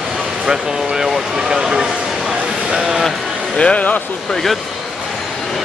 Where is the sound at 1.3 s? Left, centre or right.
Centre.